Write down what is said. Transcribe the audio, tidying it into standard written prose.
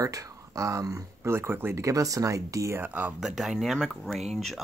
Really quickly to give us an idea of the dynamic range.